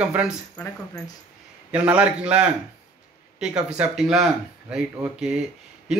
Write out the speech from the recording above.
வணக்கம் ஃப்ரெண்ட்ஸ். வணக்கம் ஃப்ரெண்ட்ஸ். எல்லாம் நல்லா இருக்கீங்களா? டீ காஃபி சாப்பிட்டீங்களா? Right, okay.